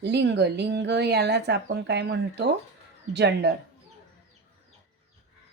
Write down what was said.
लिंग. लिंग यालाच आपण काय म्हणतो? जेंडर.